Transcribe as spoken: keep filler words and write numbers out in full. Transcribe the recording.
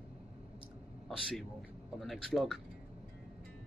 I'll see you all on the next vlog.